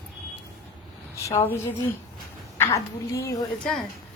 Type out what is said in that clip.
সবই যদি হাত বুলিয়েই হয়ে যায়।